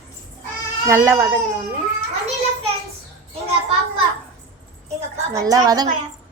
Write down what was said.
நல்லா வதங்கினோடனே ஒன்றும் இல்லை ஃப்ரெண்ட்ஸ், எங்க பாப்பா நல்லா.